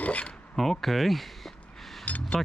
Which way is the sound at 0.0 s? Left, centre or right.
Left.